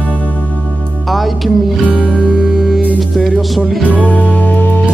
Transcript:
Ay, qué misterioso lío.